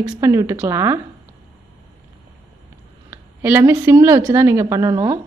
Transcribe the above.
Mix பண்ணி விட்டுக்கலாம். எல்லாமே சிம்மில் வச்சு தான் நீங்கள் பண்ணணும்.